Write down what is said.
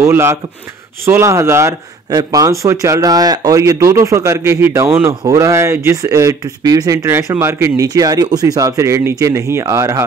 2,16,500 चल रहा है और ये 200-200 करके ही डाउन हो रहा है। जिस स्पीड से इंटरनेशनल मार्केट नीचे आ रही है उस हिसाब से रेट नीचे नहीं आ रहा।